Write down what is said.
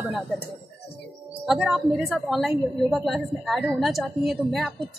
बना करके। अगर आप मेरे साथ online yoga classes में ऐड होना चाहती हैं तो मैं आपको।